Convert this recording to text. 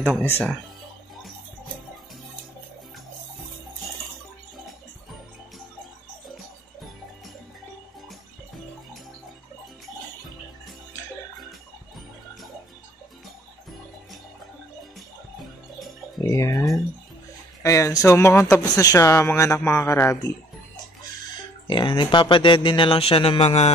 Itong isa. Ayan. Ayan, so mukhang tapos na siya mga anak, mga karabi. Ayan, nagpapadede na lang siya ng mga